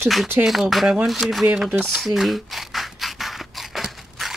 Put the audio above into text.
To the table, but I want you to be able to see.